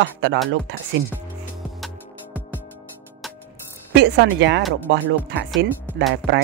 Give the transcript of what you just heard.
ទៅដល់លោកថាក់ស៊ីន។ ពាក្យសន្យារបស់លោកថាក់ស៊ីនដែលប្រែ